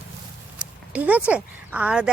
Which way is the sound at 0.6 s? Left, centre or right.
Centre.